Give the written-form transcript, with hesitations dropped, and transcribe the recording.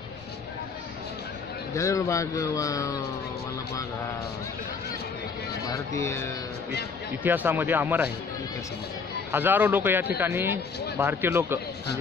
जालियनवाला बाग हा भारतीय इतिहासामध्ये अमर आहे. इतिहासामध्ये. हजारो लोक या ठिकाणी, भारतीय लोक.